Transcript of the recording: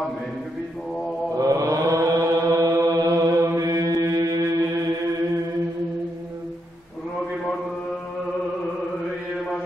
Amin, iubitor. Amin. Robilor tăi.